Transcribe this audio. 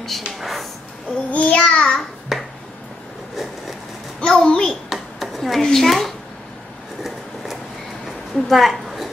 Yeah. No meat. You wanna try? But.